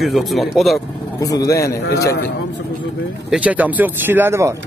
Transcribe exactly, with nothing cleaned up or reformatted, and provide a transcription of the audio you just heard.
yüz otuz manat. O da quzudur da, yəni erkəkdir. Hamısı quzudur. Erkək hamısı yox, dişiləri də var.